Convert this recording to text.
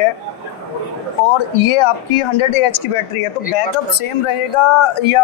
और ये आपकी 100 AH की बैटरी है, तो बैकअप सेम रहेगा या?